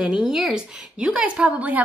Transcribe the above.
Many years. You guys probably have.